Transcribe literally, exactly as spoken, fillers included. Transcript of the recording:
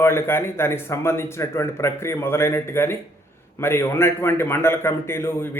వాళ్ళు కానీ దానికి సంబంధించినటువంటి ప్రక్రియ మొదలైనట్టు కానీ, మరి ఉన్నటువంటి మండల కమిటీలు.